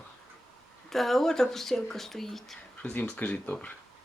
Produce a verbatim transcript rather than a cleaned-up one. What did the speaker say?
Та от та посилка стоїть. Щось їм скажіть добре.